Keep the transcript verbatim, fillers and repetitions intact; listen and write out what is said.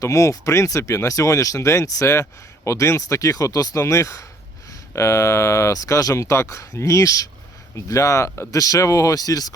Тому, в принципі, на сьогоднішній день це один з таких от основних, е, скажімо так, ніж для дешевого сільського.